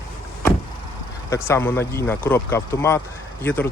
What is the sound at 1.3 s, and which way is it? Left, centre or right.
Speech, centre.